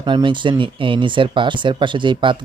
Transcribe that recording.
আপনার নিচের পাশে যেই পাত।